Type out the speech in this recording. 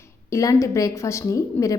ఇలాంటి బ్రేక్ఫాస్ట్ని మీరు